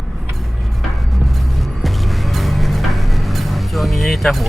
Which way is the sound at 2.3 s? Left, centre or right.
Centre.